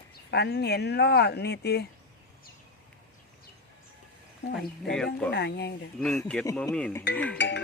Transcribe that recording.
ฝันเห็นล้อนี่ติโอ้ยเดี๋ยวเรื่องหนาไงเด้อ 17บ่มีนี่17